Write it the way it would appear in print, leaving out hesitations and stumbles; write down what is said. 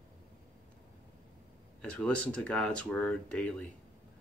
As we listen to God's Word daily.